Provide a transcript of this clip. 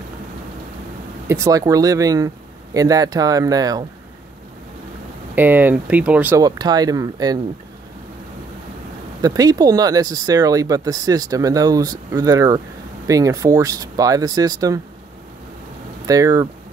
It's like we're living in that time now. And people are so uptight and the people, not necessarily, but the system and those that are being enforced by the system, they're